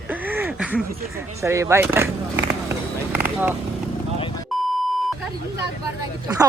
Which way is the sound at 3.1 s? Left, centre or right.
Centre.